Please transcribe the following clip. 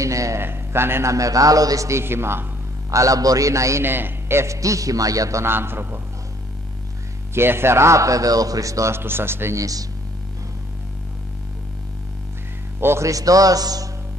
Είναι κανένα μεγάλο δυστύχημα, αλλά μπορεί να είναι ευτύχημα για τον άνθρωπο. Και εθεράπευε ο Χριστός τους ασθενείς. Ο Χριστός